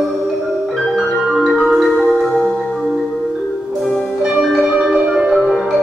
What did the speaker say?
(no speech)